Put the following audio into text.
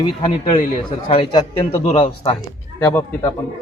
जीवितहानी टळलेली आहे सर, शाळेची अत्यंत दुरावस्था आहे, त्या बाबतीत आपण.